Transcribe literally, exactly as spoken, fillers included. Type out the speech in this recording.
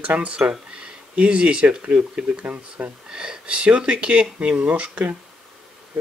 Конца. И здесь отклепки до конца. Все-таки немножко.